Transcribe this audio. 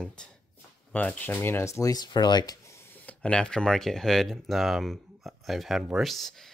Much. I mean, at least for like an aftermarket hood, I've had worse.